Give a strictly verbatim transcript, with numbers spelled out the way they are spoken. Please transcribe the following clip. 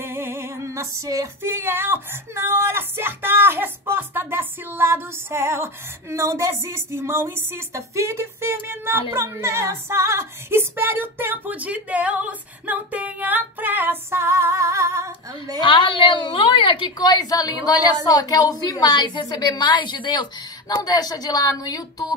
Apenas ser fiel, na hora certa a resposta desce lá do céu. Não desista, irmão, insista, fique firme na Aleluia. Promessa. Espere o tempo de Deus, não tenha pressa. Amém. Aleluia, que coisa linda. Oh, Olha só, quer ouvir mais, Jesus. Receber mais de Deus? Não deixa de ir lá no YouTube.